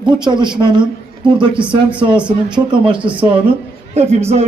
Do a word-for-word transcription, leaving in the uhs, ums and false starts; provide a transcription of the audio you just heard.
Bu çalışmanın, buradaki semt sahasının, çok amaçlı sahanın hepimize